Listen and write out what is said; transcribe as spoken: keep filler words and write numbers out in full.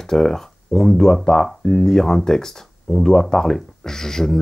On ne doit pas lire un texte, on doit parler. Je ne